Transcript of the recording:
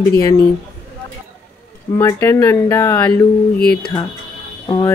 Biryani, mutton, अंडा, आलू ये था। और।